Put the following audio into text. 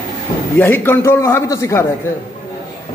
यही कंट्रोल वहां भी तो सिखा रहे थे।